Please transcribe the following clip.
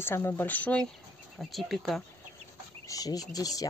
Самый большой Атипика 60.